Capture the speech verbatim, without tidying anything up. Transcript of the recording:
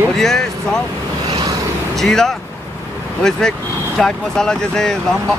और ये सौंफ, जीरा और इसमें चाट मसाला जैसे हम।